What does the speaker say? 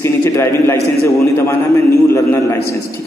नीचे driving licence है वो नहीं दबाना, मैं new learner licence, ठीक।